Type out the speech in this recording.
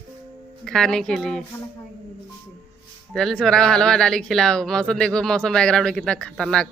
खाने के लिए। जल्दी से बनाओ, हलवा डाली खिलाओ। मौसम देखो, मौसम बैकग्राउंड में कितना खतरनाक।